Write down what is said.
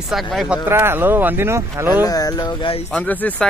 Isaac भाइ खतरा, hello भनिदिनु। Hello. Hello guys. अनि त्यसपछि।